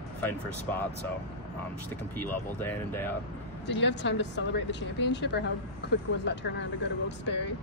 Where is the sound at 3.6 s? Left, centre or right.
Left.